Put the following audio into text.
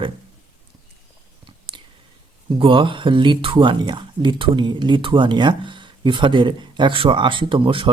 গ Lithuania. Lithuania ইফাদের 180তম।